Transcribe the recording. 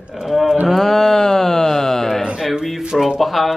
Ah. And we from Pahang.